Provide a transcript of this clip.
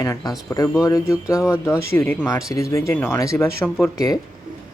ট্রান্সপোর্টের বহরে যুক্ত হওয়া 10 unit Mercedes বেঞ্জের non AC bus সম্পর্কে।